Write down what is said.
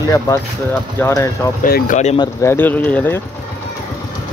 लिया, बस अब जा रहे हैं शॉप पे। गाड़ी हमारी रेडी हो चुकी है, ये देखिए।